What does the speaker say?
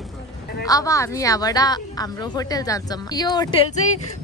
अब हामी यहाँबाट हाम्रो होटेल जान्छौँ। यो होटेल चाहिँ।